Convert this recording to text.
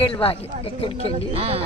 వాళ్ళు ఎక్కడికి వెళ్ళి.